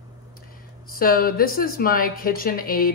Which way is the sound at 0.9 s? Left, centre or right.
Left.